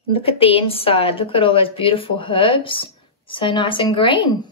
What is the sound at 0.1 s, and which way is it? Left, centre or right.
A woman's voice, centre.